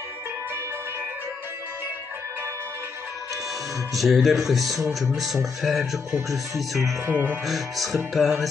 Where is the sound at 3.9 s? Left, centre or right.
Centre.